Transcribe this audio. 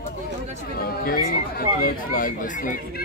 Okay, it looks like the